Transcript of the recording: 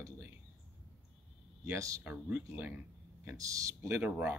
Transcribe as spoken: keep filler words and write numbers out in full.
Yes, a rootling can split a rock.